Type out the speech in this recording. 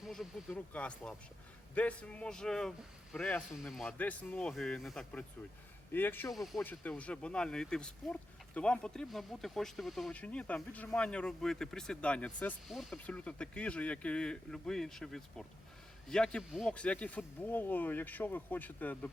Може бути рука слабша, десь може пресу нема, десь ноги не так працюють. І якщо ви хочете вже банально йти в спорт, то вам потрібно бути, хочете ви того чи ні, там віджимання робити, присідання. Це спорт абсолютно такий же, як і будь-який інший вид спорту. Як і бокс, як і футбол, якщо ви хочете.